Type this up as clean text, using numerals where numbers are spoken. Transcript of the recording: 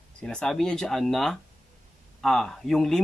Sinasabi niya dyan na yung